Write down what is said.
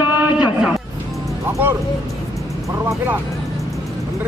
Jasa. Lapor perwakilan.